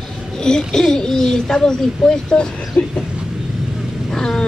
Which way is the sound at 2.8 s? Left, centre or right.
Left.